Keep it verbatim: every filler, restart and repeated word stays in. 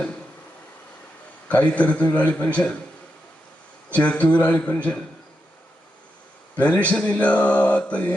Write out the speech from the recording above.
കൈത്തറി തൊഴിലാളി pension, ചെത്തൊഴിലാളി pension, pension ഇല്ലാത്ത.